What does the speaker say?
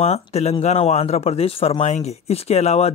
तेलंगाना व आंध्र प्रदेश फरमाएंगे। इसके अलावा।